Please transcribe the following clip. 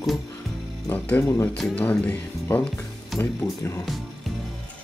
На тему "Національний банк майбутнього".